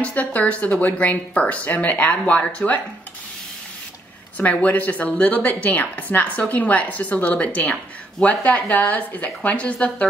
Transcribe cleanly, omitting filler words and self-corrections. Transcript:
The thirst of the wood grain first, and I'm gonna add water to it. So my wood is just a little bit damp. It's not soaking wet, it's just a little bit damp. What that does is it quenches the thirst.